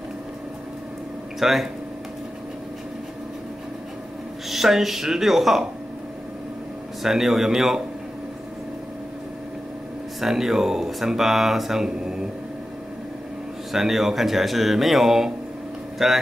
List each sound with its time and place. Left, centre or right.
1.4 s speech: centre
4.5 s speech: centre
7.0 s speech: centre
10.2 s speech: centre
13.7 s speech: centre